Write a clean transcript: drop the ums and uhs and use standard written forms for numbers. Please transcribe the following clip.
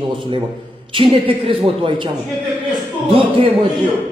Osule, mă. Cine te crezi, mă, tu aici, mă? Cine te crezi tu, Du-te, mă, du.